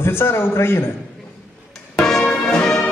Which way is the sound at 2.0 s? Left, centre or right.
Centre.